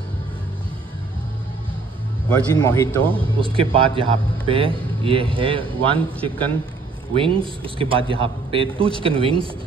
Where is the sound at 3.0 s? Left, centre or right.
Centre.